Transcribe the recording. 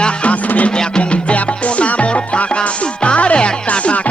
হাসতে দেখুন কোনা মোর ফাঁকা, আর একটা টাকা।